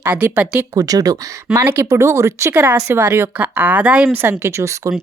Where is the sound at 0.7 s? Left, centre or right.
Right.